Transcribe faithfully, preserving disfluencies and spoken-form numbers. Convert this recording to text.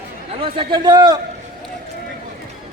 ನಲ್ವತ್ತು ಸೆಕೆಂಡು.